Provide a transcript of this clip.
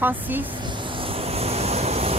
Francis.